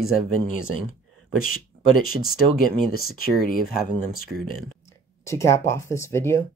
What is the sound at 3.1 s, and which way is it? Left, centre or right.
Speech, left.